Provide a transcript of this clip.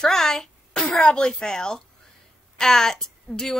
Try, probably fail, at doing.